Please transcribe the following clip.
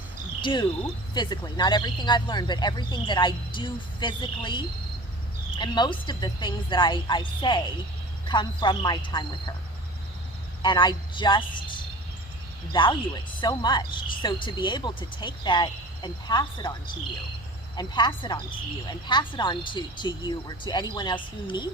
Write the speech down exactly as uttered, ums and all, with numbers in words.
Do physically, not everything I've learned, but everything that I do physically, and most of the things that I, I say come from my time with her. And I just value it so much. So to be able to take that and pass it on to you, and pass it on to you, and pass it on to, to you or to anyone else who needs